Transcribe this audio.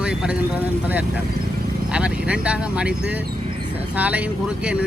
தேவைப்படுகின்றது என்பதை அர்த்தம். அவர் இரண்டாக மடித்து சாலையின் குறுக்கே.